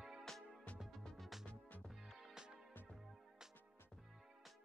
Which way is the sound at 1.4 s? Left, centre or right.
Left.